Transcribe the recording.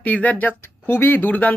Teaser just খুবই দুর্দান্ত।